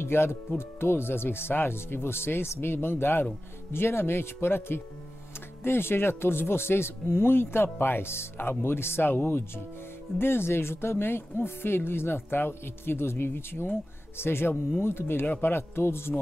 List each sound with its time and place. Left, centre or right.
0.0 s speech: left